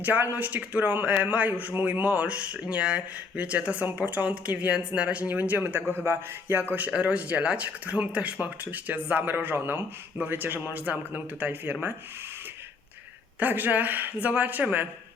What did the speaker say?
Działalności, którą ma już mój mąż, nie, wiecie, to są początki, więc na razie nie będziemy tego chyba jakoś rozdzielać, którą też ma oczywiście zamrożoną, bo wiecie, że mąż zamknął tutaj firmę. Także zobaczymy.